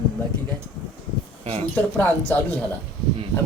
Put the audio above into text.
बाकी काय? सूत्र प्राण चालू झाला.